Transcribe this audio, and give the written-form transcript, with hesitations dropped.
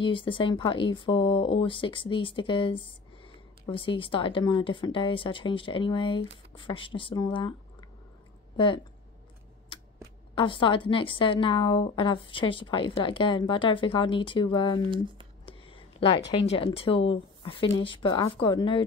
Used the same putty for all 6 of these stickers. Obviously started them on a different day, so I changed it anyway, freshness and all that. But I've started the next set now and I've changed the putty for that again, but I don't think I'll need to like change it until I finish. But I've got no